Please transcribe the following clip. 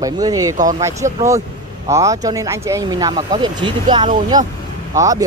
70 thì còn vài chiếc thôi. Đó, cho nên anh chị em mình nào mà có thiện chí thì cứ alo nhá. Đó, biển.